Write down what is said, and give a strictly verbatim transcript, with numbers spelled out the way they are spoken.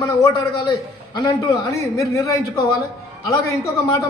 మనం ఓటు అడగాలి అని అంటూ అని మీరు నిర్ణయించుకోవాలి. అలాగే ఇంకొక మాట.